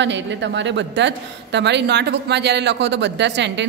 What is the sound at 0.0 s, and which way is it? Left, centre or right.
A woman's voice, right.